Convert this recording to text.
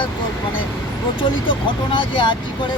মানে প্রচলিত ঘটনা যে আরজি করে।